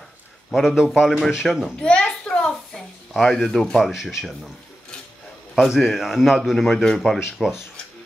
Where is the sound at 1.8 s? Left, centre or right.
Centre.